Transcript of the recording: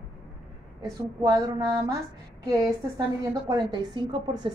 Es un cuadro nada más, que este está midiendo 45 por